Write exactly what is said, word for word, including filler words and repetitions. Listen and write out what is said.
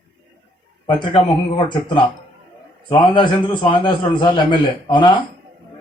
పత్రికా ముఖంగా కూడా చెప్తున్నా, స్వామిదాస్ ఎందుకు? స్వామిదాస్ రెండుసార్లు ఎమ్మెల్యే, అవునా?